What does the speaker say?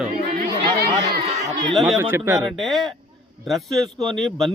ఆ పిల్లలు ఏమంటున్నారంటే డ్రెస్ వేసుకొని.